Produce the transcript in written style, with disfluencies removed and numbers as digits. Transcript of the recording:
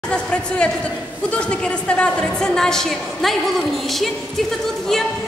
У нас працює тут художники-реставратори, це наші найголовніші, ті, хто тут є.